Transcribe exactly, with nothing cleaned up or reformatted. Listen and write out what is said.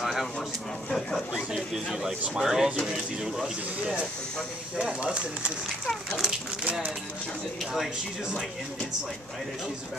I haven't watched any. Is he, is he like smiles or is he he doesn't feel different? Yeah, lust and it's just yeah, and then she's like she just like and it's like right as she's about.